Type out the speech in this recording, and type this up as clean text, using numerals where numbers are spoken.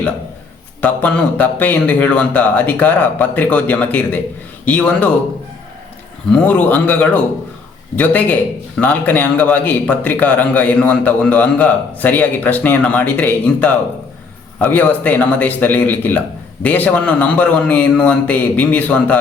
ತಪ್ಪನ್ನು ತಪ್ಪೇ ಎಂದು ಹೇಳುವಂಥ ಅಧಿಕಾರ ಪತ್ರಿಕೋದ್ಯಮಕ್ಕೆ ಇದೆ. ಈ ಒಂದು ಮೂರು ಅಂಗಗಳು ಜೊತೆಗೆ ನಾಲ್ಕನೇ ಅಂಗವಾಗಿ ಪತ್ರಿಕಾ ರಂಗ ಎನ್ನುವಂಥ ಒಂದು ಅಂಗ ಸರಿಯಾಗಿ ಪ್ರಶ್ನೆಯನ್ನು ಮಾಡಿದರೆ ಇಂಥ ಅವ್ಯವಸ್ಥೆ ನಮ್ಮ ದೇಶದಲ್ಲಿ ಇರಲಿಕ್ಕಿಲ್ಲ. ದೇಶವನ್ನು ನಂಬರ್ 1 ಎನ್ನುವಂತೆ ಬಿಂಬಿಸುವಂಥ.